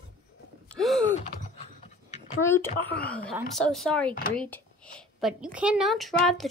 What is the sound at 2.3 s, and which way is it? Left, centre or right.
Speech, centre.